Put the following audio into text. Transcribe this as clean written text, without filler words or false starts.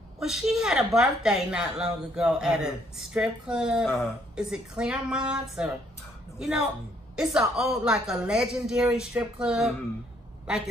Well, she had a birthday not long ago at a strip club. Is it Claremont's or, you know, it's a old, like a legendary strip club. Like.